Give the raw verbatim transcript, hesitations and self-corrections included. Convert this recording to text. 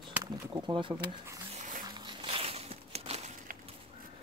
Knip ik ook wel even weg.